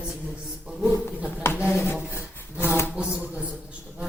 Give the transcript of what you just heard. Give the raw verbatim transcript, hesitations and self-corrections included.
Споруд і направляємо на послуги з облаштування.